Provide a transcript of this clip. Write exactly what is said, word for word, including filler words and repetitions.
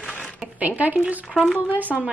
I think I can just crumble this on my